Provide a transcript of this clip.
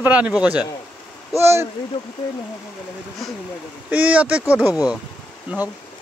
পৰা আনিব কৈছে। ঐ, এইডোখৰতে নহ'ব মানে, সেইডোখৰতে সোমাই যাব। এই ইয়াতে ক'ত হ'ব? নহ'ব।